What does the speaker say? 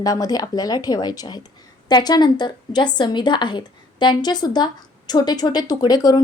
कुंडामध्ये आपल्याला ठेवायचे आहेत. त्याच्यानंतर ज्या समिधा आहेत त्यांचेसुद्धा छोटे छोटे तुकडे करून.